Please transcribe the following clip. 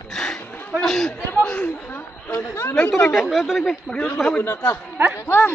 Lang tubig, be. Lang tubig, be. Maghilot ko hawid. Ha?